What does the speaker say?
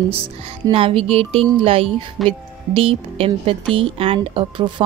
Navigating life with deep empathy and a profound